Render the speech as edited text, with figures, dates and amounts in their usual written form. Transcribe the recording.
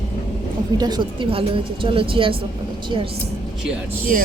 কফিটা সত্যি ভালো হয়েছে। চলো cheers, cheers. Cheers.